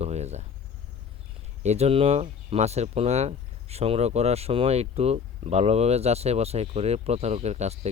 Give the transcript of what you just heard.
হয়ে যায়। এজন্য মাছের পোনা সংগ্রহ করার সময় একটু ভালোভাবে যাচাই বাছাই করে প্রতারকের কাছ থেকে।